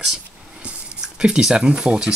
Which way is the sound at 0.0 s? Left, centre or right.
Centre.